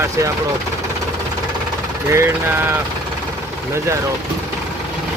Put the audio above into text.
આ છે આપણો ઘેડના નજારો.